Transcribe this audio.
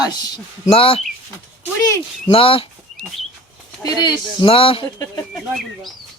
না। 20। না। 30। না।